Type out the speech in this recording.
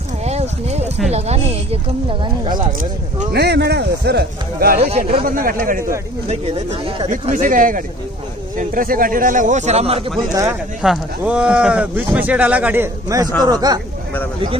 है उसने, उसको लगा नहीं है, जख्म लगा नहीं है। नहीं मैडम, सर, गाड़ी सेंटर मधनं घातल्या गाड़ी तो बीच में से गया गाड़ी, सेंटर से गाड़ी डाला, वो शराब मार के फुल था। वो बीच में से डाला गाड़ी, मैं इसको रोका लेकिन।